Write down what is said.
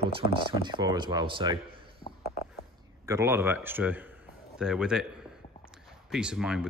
2024 as well, so got a lot of extra there with it. Peace of mind with.